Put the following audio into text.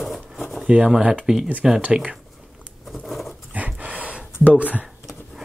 Yeah, I'm going to have to be, it's going to take both.